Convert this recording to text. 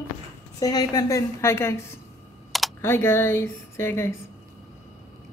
Say hi, Pen Pen. Hi, guys. Hi, guys. Say hi, guys.